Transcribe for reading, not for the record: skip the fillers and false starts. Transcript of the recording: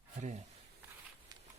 Гривень.